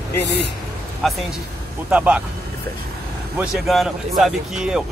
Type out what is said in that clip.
Ele acende o tabaco. Vou chegando, sabe que eu.